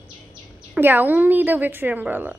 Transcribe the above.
Yeah, only the victory umbrella.